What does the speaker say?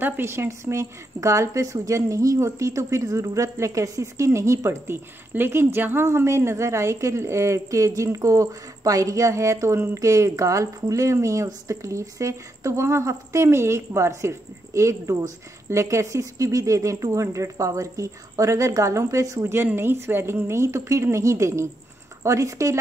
Patients में गाल पे सूजन नहीं होती तो फिर ज़रूरत लैकेसिस की नहीं पड़ती। लेकिन जहां हमें नज़र आए कि जिनको पायरिया है तो उनके गाल फूले हुए हैं उस तकलीफ़ से, तो वहाँ हफ्ते में एक बार सिर्फ एक डोज लैकेसिस की भी दे दें 200 पावर की। और अगर गालों पे सूजन नहीं, स्वेलिंग नहीं, तो फिर नहीं देनी। और इसके